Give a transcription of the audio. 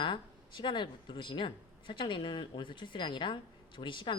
시간을 누르시면 설정되어 있는 온수 출수량이랑 조리 시간.